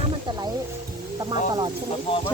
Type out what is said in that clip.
มันจะไหล มาตลอดใช่ไหม?